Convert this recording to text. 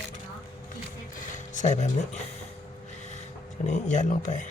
ใส่แบบนี้ ทีนี้ยัดลงไป